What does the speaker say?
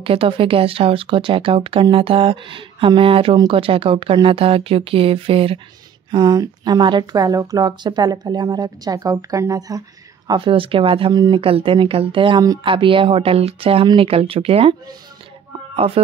के तो फिर गेस्ट हाउस को चेकआउट करना था, हमें रूम को चेकआउट करना था, क्योंकि फिर हमारे 12 o'clock से पहले पहले हमारा चेकआउट करना था। और फिर उसके बाद हम निकलते निकलते हम अब ये होटल से हम निकल चुके हैं। और फिर।